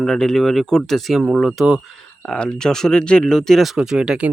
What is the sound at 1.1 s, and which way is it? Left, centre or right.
Speech, centre.